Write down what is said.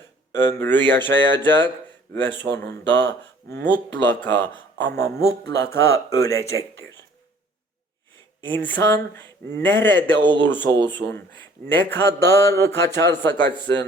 Ömrü yaşayacak ve sonunda mutlaka ama mutlaka ölecektir. İnsan nerede olursa olsun, ne kadar kaçarsa kaçsın,